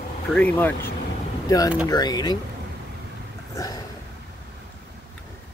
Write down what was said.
Pretty much done draining.